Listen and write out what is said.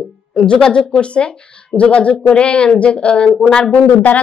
যোগাযোগ করছে। যোগাযোগ করে যে ওনার বন্ধুর দ্বারা।